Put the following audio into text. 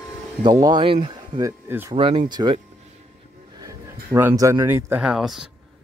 The line that is running to it runs underneath the house.